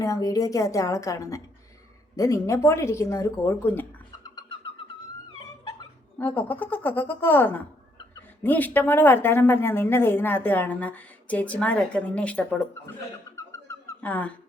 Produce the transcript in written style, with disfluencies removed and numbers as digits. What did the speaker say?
ഞാൻ വീഡിയോയ്ക്കകത്തെ ആളെ കാണുന്നത്. ഇത് നിന്നെപ്പോലെ ഇരിക്കുന്ന ഒരു കോഴിക്കുഞ്ഞ്. ആ കൊക്കൊക്കൊക്കൊക്കൊക്കൊക്കോന്നാ. നീ ഇഷ്ടംപോലെ വർത്താനം പറഞ്ഞാൽ നിന്നെ ഇതിനകത്ത് കാണുന്ന ചേച്ചിമാരൊക്കെ നിന്നെ ഇഷ്ടപ്പെടും. ആ.